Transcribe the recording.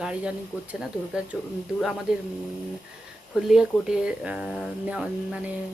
গাড়ি জার্নি করছে না। আমাদের হলদিয়া কোর্টে মানে।